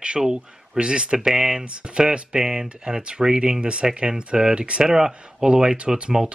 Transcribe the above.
Actual resistor bands, the first band and its reading, the second, third, etc., all the way to its multiple.